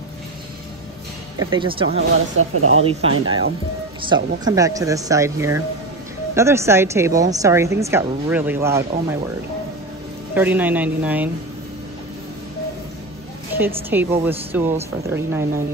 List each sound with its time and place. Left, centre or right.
1.4 s speech: centre
2.3 s speech: right
2.8 s a woman's voice: right
10.3 s a woman's voice: centre
13.5 s a woman's voice: centre